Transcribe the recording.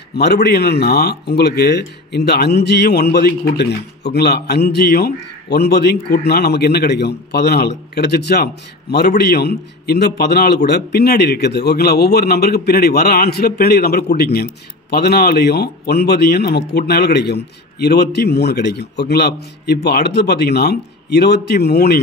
மறுபடியும் என்னென்னா உங்களுக்கு இந்த 5ஐயும் 9ஐயும் கூட்டுங்க. ஓகேங்களா? 5ஐயும் 9ஐயும் கூட்டினா நமக்கு என்ன கிடைக்கும்? 14 கிடைச்சிருச்சா? மறுபடியும் இந்த 14 கூட பின்னாடி இருக்குது. ஓகேங்களா? ஒவ்வொரு நம்பருக்கு பின்னாடி வர ஆன்சரில் பின்னாடி நம்பரை கூட்டிங்க. 14ஐயும் 9ஐயும் நம்ம கூட்டினா எவ்வளோ கிடைக்கும்? 23 கிடைக்கும். ஓகேங்களா? இப்போ அடுத்து பார்த்தீங்கன்னா 23.